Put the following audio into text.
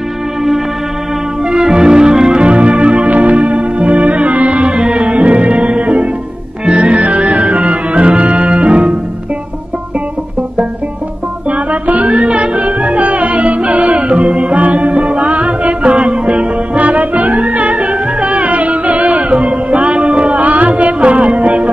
නවතින්න තිස්සෑයි මේ රුවන් මුවාගේ පස්සේ, නවතින්න තිස්සෑයි මේ රුවන් මුවාගේ පස්සේ.